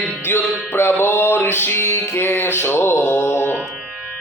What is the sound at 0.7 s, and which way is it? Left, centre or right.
Music, left.